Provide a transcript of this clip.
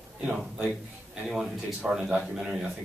You know, like anyone who takes part in a documentary, I think.